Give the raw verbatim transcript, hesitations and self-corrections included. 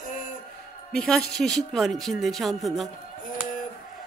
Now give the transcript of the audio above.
Birkaç çeşit var içinde çantada.